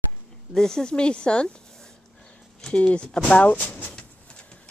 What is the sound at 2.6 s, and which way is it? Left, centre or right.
Speech, left.